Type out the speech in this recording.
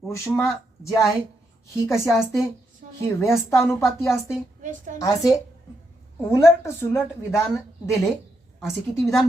उष्मा जी आहे ही कशी असते? ही व्यस्तानुपाती असते. असे उलट सुलट विधान दिले. असे किती विधान?